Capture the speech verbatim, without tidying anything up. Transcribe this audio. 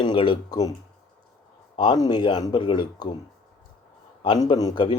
ங்களுக்கும் ஆன்மீக அன்பர்களுக்கும் அன்பன் கவிஞ.